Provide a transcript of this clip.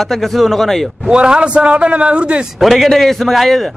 Siduu noqonayo. War hal sano oo dhan maa hurdaysa. War iga dhegayso magacyada.